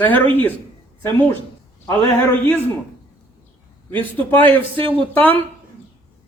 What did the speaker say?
Це героїзм, це мужність. Але героїзм, він вступає в силу там,